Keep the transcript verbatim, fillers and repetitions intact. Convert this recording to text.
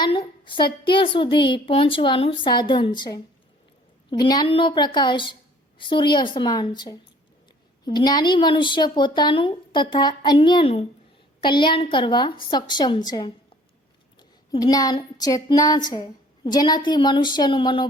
જ્ઞાન સત્ય સુધી પહોંચવાનું સાધન છે. જ્ઞાનનો પ્રકાશ સૂર્ય સમાન છે. જ્ઞાની મનુષ્ય પોતાનું તથા અન્યનું કલ્યાણ કરવા સક્ષમ છે. જ્ઞાન ચેતના છે, જેનાથી મનુષ્યનું મનો.